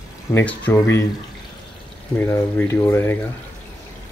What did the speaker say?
Next जो भी मेरा वीडियो रहेगा।